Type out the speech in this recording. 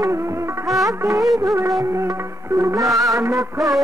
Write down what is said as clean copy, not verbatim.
धागे जुळले. तुला.